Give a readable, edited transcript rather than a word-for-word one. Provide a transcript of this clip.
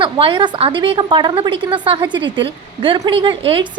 virus അതിവേഗം പടർന്നു പിടിക്കുന്ന സാഹചര്യത്തിൽ ഗർഭിണികൾ എയ്ഡ്സ്